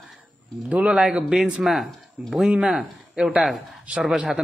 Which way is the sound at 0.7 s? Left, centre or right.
Centre.